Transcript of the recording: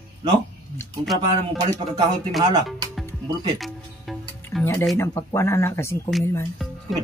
No? Kontra pa na mo palit pagkakahoy ti mahala. Bulpit. Nya dayon ang pagkuan ana kasi 5,000 man.